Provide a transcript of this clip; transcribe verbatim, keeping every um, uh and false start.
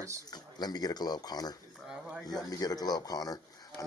Let me get a glove, Connor. Let me get a glove, Connor. I